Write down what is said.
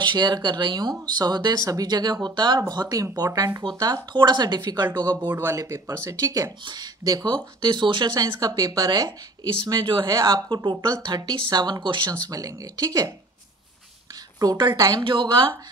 Share कर रही हूँ। सहोदय सभी जगह होता है और बहुत ही इंपॉर्टेंट होता है, थोड़ा सा डिफिकल्ट होगा बोर्ड वाले पेपर से, ठीक है। देखो तो ये सोशल साइंस का पेपर है, इसमें जो है आपको टोटल 37 क्वेश्चंस मिलेंगे, ठीक है। टोटल टाइम जो होगा